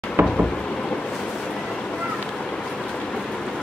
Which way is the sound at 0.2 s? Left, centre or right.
Right.